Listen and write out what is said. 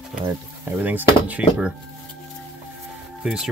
But everything's getting cheaper. Please.